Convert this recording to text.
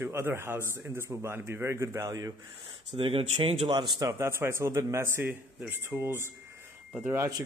To other houses in this Mubani, be very good value. So they're going to change a lot of stuff. That's why it's a little bit messy. There's tools, but they're actually